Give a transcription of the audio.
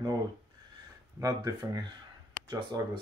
No, not different, just ugly.